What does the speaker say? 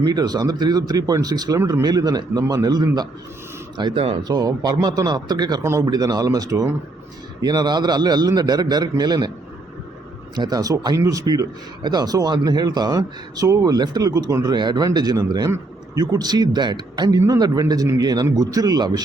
Metres, ಅಂದರೆ 3.6 kilometre ಮೇಲಿದ್ದಾನೆ ನಮ್ಮ ನೆಲದಿಂದ, ಆಯಿತಾ? ಸೊ ಪರಮಾತ್ಮನ ಹತ್ರಕ್ಕೆ ಕರ್ಕೊಂಡು ಹೋಗ್ಬಿಟ್ಟಿದ್ದಾನೆ ಆಲ್ಮೋಸ್ಟು. ಏನಾರು ಆದರೆ ಅಲ್ಲಿಂದ ಡೈರೆಕ್ಟ್ ಡೈರೆಕ್ಟ್ ಮೇಲೇ, ಆಯಿತಾ? ಸೊ 500 ಸ್ಪೀಡು, ಆಯಿತಾ? ಸೊ ಅದನ್ನ ಹೇಳ್ತಾ, ಸೊ ಲೆಫ್ಟಲ್ಲಿ ಕೂತ್ಕೊಂಡ್ರೆ ಅಡ್ವಾಂಟೇಜ್ ಏನಂದರೆ, you could see that. And ಇನ್ನೊಂದು ಅಡ್ವಾಂಟೇಜ್ ನಿಮಗೆ ನನಗೆ ಗೊತ್ತಿರಲಿಲ್ಲ. ವಿಷಯ.